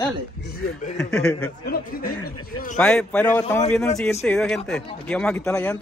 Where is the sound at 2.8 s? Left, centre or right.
Centre.